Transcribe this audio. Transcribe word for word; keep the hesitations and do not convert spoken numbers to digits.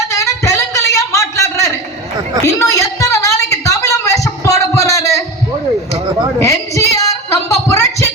தெலுங்குலயே மாట్లాடுறாரு. இன்னும் எத்தனை நாளைக்கு தமிழம் வேஷம் போட போறாரு? எம்ஜிஆர் நம்ம புரட்சி.